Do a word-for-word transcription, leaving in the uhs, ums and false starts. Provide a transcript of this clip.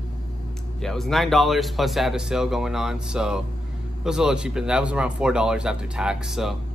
Yeah, it was nine dollars plus I had a sale going on, so it was a little cheaper than that. It was around four dollars after tax, so.